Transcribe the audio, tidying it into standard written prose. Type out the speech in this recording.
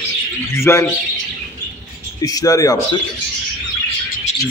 Güzel işler yaptık.